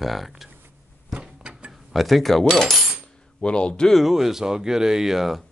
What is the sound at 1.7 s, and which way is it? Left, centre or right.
Speech, centre.